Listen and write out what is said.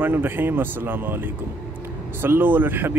रहीम। अस्सलाम वालेकुम। सल्लु अलल।